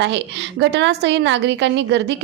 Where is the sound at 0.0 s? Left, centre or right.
Right.